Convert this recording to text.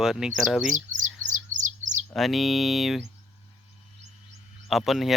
फवारणी करावी आणि आपण ह्या.